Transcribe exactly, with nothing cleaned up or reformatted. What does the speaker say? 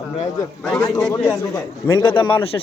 Main কথা মানুষের।